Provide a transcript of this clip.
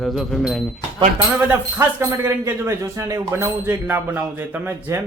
જો ફેમિલી અહીંયા પણ તમે બધા ખાસ કમેન્ટ કરીને કહેજો ભાઈ, જોશનાને એવું બનાવવું જોઈએ કે ના બનાવવું જોઈએ. તમે જેમ.